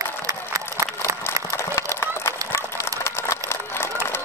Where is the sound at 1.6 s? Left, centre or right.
Left.